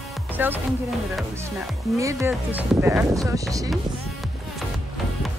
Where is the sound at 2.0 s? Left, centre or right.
Centre.